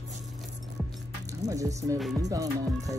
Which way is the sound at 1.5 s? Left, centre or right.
Centre.